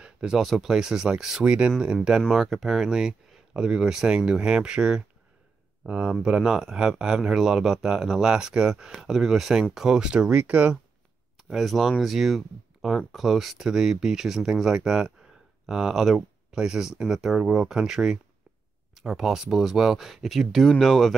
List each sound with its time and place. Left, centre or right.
0.0 s a sound: centre
0.4 s speech: centre; by 1.7 s right
2.3 s speech: centre; by 10.8 s right
11.5 s speech: centre